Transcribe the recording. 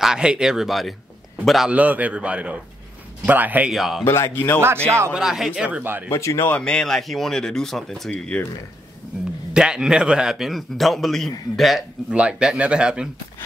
I hate everybody, but I love everybody though. But I hate you all. But like, you know, not you all, but I hate everybody. But you know, a man, like, he wanted to do something to you, yeah, man. That never happened. Don't believe that. Like, that never happened.